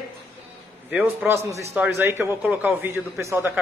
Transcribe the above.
Vê os próximos stories aí que eu vou colocar o vídeo do pessoal da